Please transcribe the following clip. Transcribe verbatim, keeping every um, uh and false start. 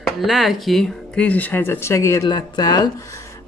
Lelki krízishelyzet segédlettel.